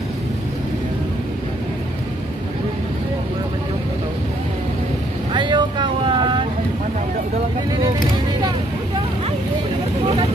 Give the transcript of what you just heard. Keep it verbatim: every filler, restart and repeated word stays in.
Ayo kawan. Mana udah udah lengkap. Ini ini ini ini.